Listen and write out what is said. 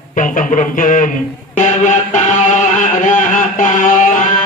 ចង់សូមគោរពអញ្ជើញវតោអរហតោ។